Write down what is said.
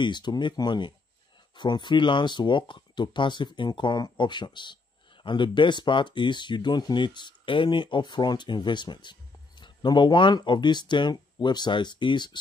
Ways to make money, from freelance work to passive income options. And the best part is you don't need any upfront investment. Number one of these 10 websites is